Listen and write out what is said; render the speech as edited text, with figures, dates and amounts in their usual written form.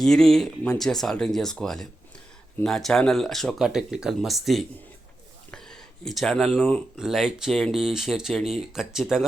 గీరి మంచిగా సాల్డరింగ్ చేసుకోవాలి. నా ఛానల్ అశోక టెక్నికల్ మస్తీ. ఈ ఛానల్ను లైక్ చేయండి, షేర్ చేయండి, ఖచ్చితంగా.